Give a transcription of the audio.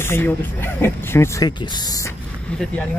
専用ですね。秘密兵器です。見せてやりま